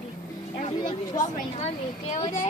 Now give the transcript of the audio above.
It's like 12 right now.